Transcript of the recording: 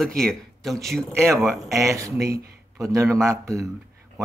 Look here, don't you ever ask me for none of my food.